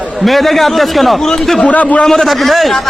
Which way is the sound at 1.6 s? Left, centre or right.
Left.